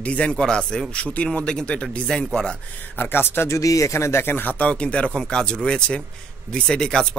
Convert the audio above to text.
Design করা আছে, সুতির মধ্যে কিন্তু এটা ডিজাইন করা। আর কাজটা যদি এখানে দেখেন, হাতাও কিন্তু এরকম কাজ রয়েছে, দুই সাইডে কাজ।